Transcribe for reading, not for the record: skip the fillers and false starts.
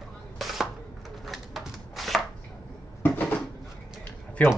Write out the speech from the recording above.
I feel